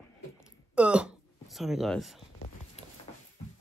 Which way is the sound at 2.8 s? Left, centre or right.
Centre.